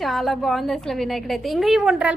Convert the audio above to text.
చాలా బాగుంది అసలు వినాయకుడు అయితే. ఇంకా ఈ ఉండ్రాలు.